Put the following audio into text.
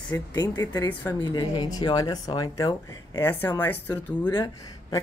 73 famílias, gente, olha só. Então, essa é uma estrutura para